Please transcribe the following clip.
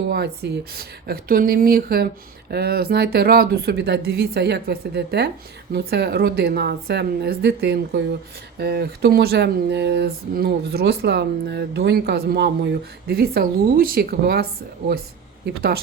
Ситуації, хто не міг, знаєте, раду собі дати, дивіться, як ви сидите. Ну, це родина, це з дитинкою. Хто може, ну, взросла донька з мамою. Дивіться, лучик у вас ось і пташка.